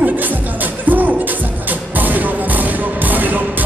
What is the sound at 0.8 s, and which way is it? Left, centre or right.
Music, right.